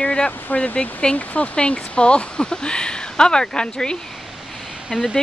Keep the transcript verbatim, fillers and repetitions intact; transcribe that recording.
Geared up for the big thankful thanksful of our country and the big